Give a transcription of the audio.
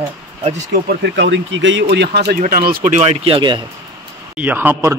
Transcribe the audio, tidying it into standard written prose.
जिसके ऊपर फिर कवरिंग की गई और यहाँ से जो है टनल्स को डिवाइड किया गया है। यहाँ पर।